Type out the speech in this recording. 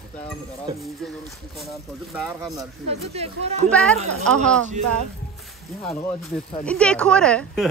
دارم میز درست می‌کنم، تازه برقم براشون گذاشتم. کو برق؟ آها برق. این حلقه این دکوره.